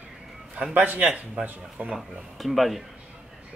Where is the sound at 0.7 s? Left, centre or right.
Right.